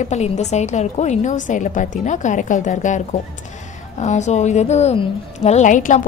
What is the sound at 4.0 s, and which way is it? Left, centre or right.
A woman's voice, left.